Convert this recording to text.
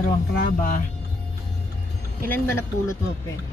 Dalawang klaba. Ilan ba napulot mo, pe?